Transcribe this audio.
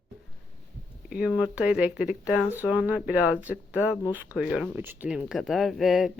Yumurtayı da ekledikten sonra birazcık da muz koyuyorum. 3 dilim kadar ve